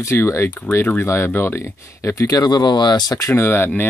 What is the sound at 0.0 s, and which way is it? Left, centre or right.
Speech, left.